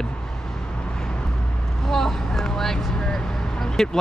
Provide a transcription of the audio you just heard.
Oh, my legs hurt.